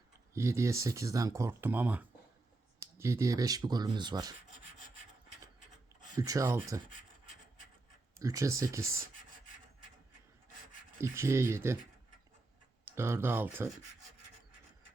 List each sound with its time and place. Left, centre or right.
0.3 s speech: centre
6.1 s speech: centre
8.2 s speech: centre
11.0 s speech: centre
12.8 s speech: centre